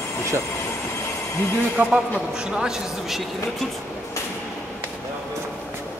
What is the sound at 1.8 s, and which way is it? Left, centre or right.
Speech, right.